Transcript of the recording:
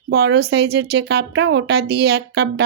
বড় সাইজের যে কাপটা ওটা দিয়ে 1 কাপ।